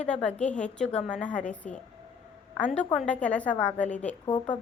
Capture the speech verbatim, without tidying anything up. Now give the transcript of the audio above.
ಬಗ್ಗೆ ಹೆಚ್ಚು ಗಮನ ಹರಿಸಿ. ಅಂದುಕೊಂಡ ಕೆಲಸವಾಗಲಿದೆ. ಕೋಪ.